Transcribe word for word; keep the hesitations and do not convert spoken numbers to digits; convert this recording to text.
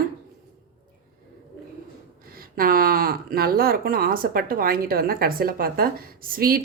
நான் நல்லா இருக்கும்னு ஆசைப்பட்டு வாங்கிட்டு வந்தேன். கடைசியில் பார்த்தா ஸ்வீட்.